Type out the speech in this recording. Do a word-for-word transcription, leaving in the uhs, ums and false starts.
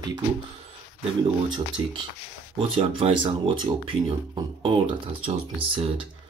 People, let me know what your take, what your advice, and what your opinion on all that has just been said.